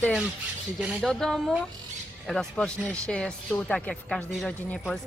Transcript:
Przyjdziemy do domu, rozpocznie się stół, tak jak w każdej rodzinie polskiej.